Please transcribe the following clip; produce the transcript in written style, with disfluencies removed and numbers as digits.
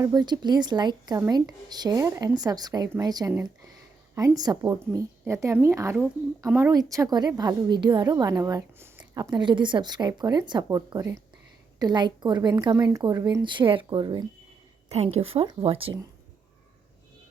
বলছি, please like, comment, share and subscribe my channel and support me, যাতে আমি আরও, আমারও ইচ্ছা করে ভালো ভিডিও আরও বানাবার। আপনারা যদি সাবস্ক্রাইব করেন, সাপোর্ট করেন, একটু লাইক করবেন, কমেন্ট করবেন, শেয়ার করবেন। Thank you for watching.